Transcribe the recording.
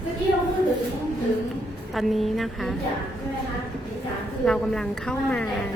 เมื่อกี้เราพูดถึง ตอนนี้นะคะ หยินหยางใช่ไหมคะหยินหยางคือ เรากำลังเข้ามา